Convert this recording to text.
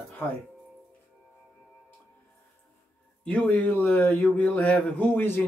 Hi. You will have who is in.